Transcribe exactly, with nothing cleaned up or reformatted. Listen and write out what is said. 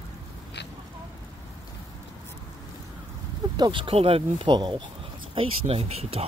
The dog's called Ed and Paul. That's ace names for dogs.